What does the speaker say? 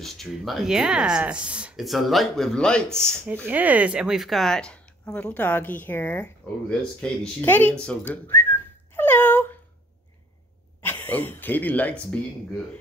Tree. My goodness. It's a light with lights. It is. And we've got a little doggy here. Oh, there's Katie. She's being so good. Hello. Oh, Katie likes being good.